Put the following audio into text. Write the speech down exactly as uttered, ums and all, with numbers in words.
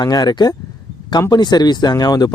தாங்க இருக்குது. Company service தாங்க வந்து.